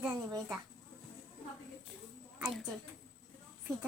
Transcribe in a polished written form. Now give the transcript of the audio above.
নিব এটা। আজ। ফিতা।